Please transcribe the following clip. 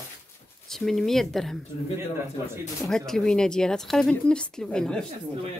800 درهم. 800 درهم. وهاد التلوينه ديالها تقريبا نفس التلوينه. نفس التلوينه.